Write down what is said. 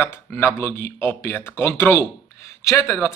Nad lodí opět kontrolu. ČT